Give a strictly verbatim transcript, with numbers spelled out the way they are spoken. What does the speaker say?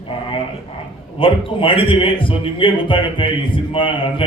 Work ಮಾಡಿದೀವಿ. So ನಿಮಗೆ ಗೊತ್ತಾಗುತ್ತೆ ಈ ಸಿನಿಮಾ ಅಂದ್ರೆ.